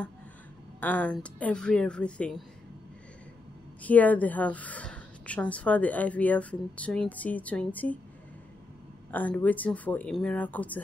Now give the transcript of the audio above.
and everything. Here they have transferred the IVF in 2020 and waiting for a miracle to